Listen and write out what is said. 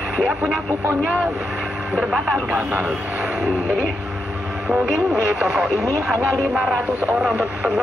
Dia punya kuponnya terbatas kan. Terbatas. Jadi mungkin di toko ini hanya 500 orang.